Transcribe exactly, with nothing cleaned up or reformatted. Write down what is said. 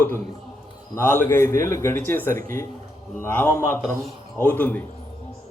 అవుతుంది. నాలుగైదేళ్లు గడిచేసరికి నామమాత్రం అవుతుంది.